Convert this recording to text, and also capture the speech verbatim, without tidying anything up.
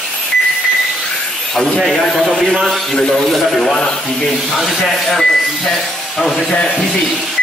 頭二車而家喺左手邊彎，預備到呢個 W 彎啦，前面橙色車 L 十二車，粉紅色車 P C。